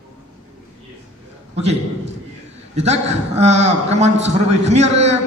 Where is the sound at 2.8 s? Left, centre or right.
Centre.